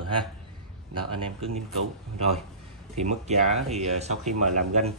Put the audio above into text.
Ha. Đó, anh em cứ nghiên cứu. Rồi thì mức giá thì sau khi mà làm gân.